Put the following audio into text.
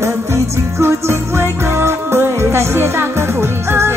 感谢大哥鼓励，谢谢。